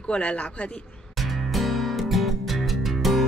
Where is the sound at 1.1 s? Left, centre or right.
Centre.